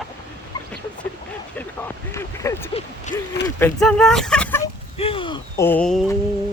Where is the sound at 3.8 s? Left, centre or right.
Centre.